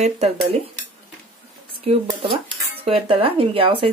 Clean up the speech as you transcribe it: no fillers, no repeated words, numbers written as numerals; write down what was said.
ಥರದಲ್ಲಿ ಕ್ಯೂಬ್ ಅಥವಾ ಸ್ಕ್ವೇರ್ ಥರ ನಿಮ್ಗೆ ಯಾವ ಸೈಜ್.